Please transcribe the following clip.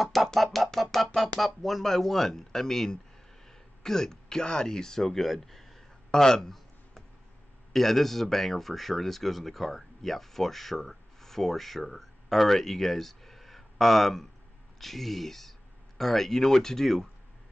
Pop, pop, pop, pop, pop, pop, pop, pop, one by one. I mean, good God, he's so good. Yeah, this is a banger for sure. This goes in the car. Yeah, for sure. For sure. All right, you guys. Jeez. All right, you know what to do.